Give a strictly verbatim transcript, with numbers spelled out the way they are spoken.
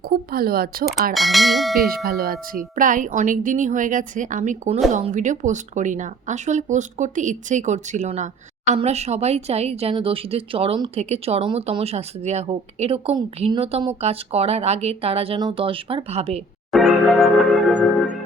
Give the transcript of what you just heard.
খুব ভালো আছো আর আমিও বেশ ভালো আছি। প্রায় অনেক দিনই হয়ে গেছে আমি কোনো long video post করি না। আসলে পোস্ট করতে ইচ্ছেই করছিল না। আমরা সবাই চাই যেন দোষীদের চরম থেকে চরমতম শাস্তি দেওয়া হোক। এরকম ঘৃণ্যতম কাজ করার আগে তারা যেন দশবার ভাবে।